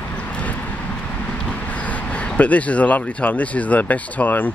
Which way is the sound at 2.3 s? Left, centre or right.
Left.